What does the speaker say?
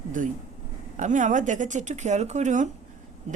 2। আমি আবার দেখাচ্ছি, একটু খেয়াল করুন।